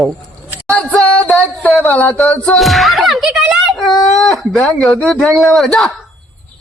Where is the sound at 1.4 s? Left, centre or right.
Centre.